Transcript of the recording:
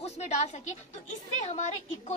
उसमें डाल सके, तो इससे हमारे इको।